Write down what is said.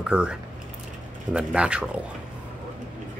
And then natural.